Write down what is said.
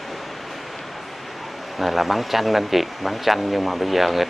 Này là bán chanh anh chị, bán chanh nhưng mà bây giờ người